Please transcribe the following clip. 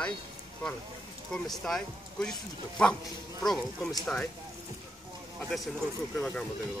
Guarda, come stai? Così subito, bam! Prova, come stai? Adesso con quella gamba deve.